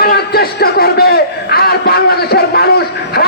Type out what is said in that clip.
চেষ্টা করবে, আর বাংলাদেশের মানুষ।